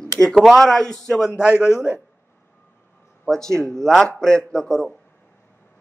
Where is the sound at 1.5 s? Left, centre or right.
Left.